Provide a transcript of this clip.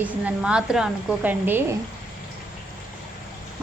తీసిందని మాత్రం అనుకోకండి.